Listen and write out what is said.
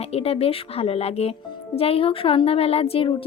এটা বেশ ভালো লাগে। যাই হোক, সন্ধ্যাবেলা যে রুটি।